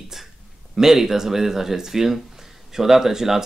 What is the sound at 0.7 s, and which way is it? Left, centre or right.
Speech, centre.